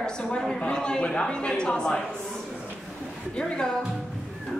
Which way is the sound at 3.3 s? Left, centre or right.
Centre.